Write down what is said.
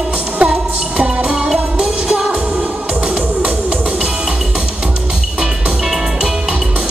Тач, тарара, мушка.